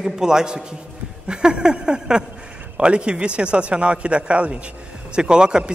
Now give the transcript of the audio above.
Pular isso aqui. Olha que vista sensacional aqui da casa, gente. Você coloca a